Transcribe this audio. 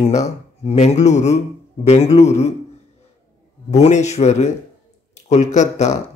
Bengaluru, Bhubaneswar, Kolkata.